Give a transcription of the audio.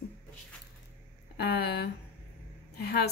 It has